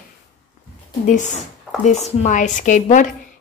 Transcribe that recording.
This my skateboard.